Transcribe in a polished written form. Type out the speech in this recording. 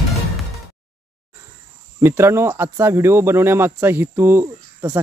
मित्रांनो, आजचा व्हिडिओ बनवण्यामागचा हेतू तसा